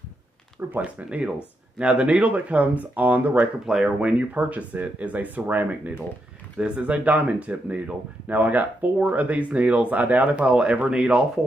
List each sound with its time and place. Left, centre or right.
0.7 s speech: right
3.6 s speech: centre
4.0 s speech: right